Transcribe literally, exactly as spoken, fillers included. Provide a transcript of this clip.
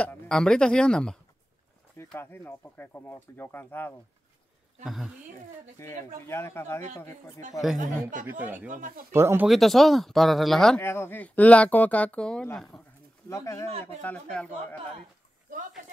Hambrita sí andan, va. Sí, casi no, porque como yo cansado. Ajá. Sí, sí, ya descansadito, sí, pues, sí puedo. Sí, sí. Un poquito de gaseosa. Por, un poquito de soda para relajar. Eso sí. La Coca-Cola. Lo que sea, con tal esté algo heladito.